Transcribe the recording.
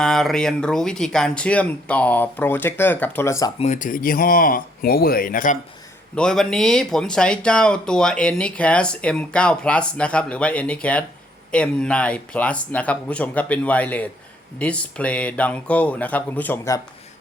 เรียนรู้วิธีการเชื่อมต่อโปรเจคเตอร์กับโทรศัพท์มือถือยี่ห้อหัวเว่ยนะครับ โดยวันนี้ผมใช้เจ้าตัว Anycast M9 Plus นะครับ หรือว่า Anycast M9 Plus นะครับคุณผู้ชมครับเป็น Wireless Display Dongle นะครับคุณผู้ชมครับ